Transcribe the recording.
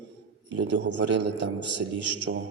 Люди говорили там в селі, що